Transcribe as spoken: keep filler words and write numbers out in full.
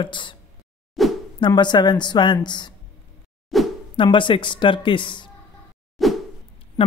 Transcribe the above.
Number seven, swans. Number six, turkeys.